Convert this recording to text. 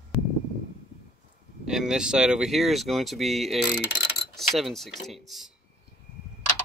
And this side over here is going to be a 7/16.